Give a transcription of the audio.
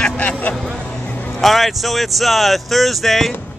All right, so it's Thursday.